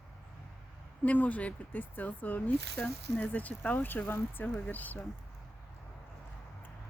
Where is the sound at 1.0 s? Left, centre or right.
Left.